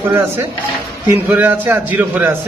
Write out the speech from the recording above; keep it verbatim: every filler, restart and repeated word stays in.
ফোরে আছে, তিন ফোরে আছে আর জিরো ফোরে আছে।